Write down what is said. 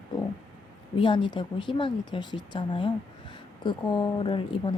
또 위안이 되고 희망이 될 수 있잖아요. 그거를 이번에.